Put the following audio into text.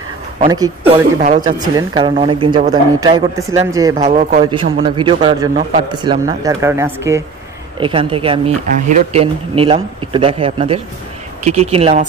অনেকেই কোয়ালিটি ভালো চাচ্ছিলেন, কারণ অনেকদিন যাবত আমি ট্রাই করতেছিলাম যে ভালো কোয়ালিটি সম্পন্ন ভিডিও করার জন্য, পারতেছিলাম না, যার কারণে আজকে এখান থেকে আমি হিরো 10 নিলাম। একটু দেখাই আপনাদের কী কী কিনলাম।